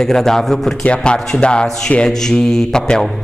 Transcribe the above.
Biodegradável porque a parte da haste é de papel.